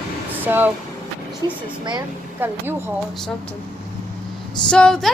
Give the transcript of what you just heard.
So, Jesus, man, got a U-Haul or something. So that.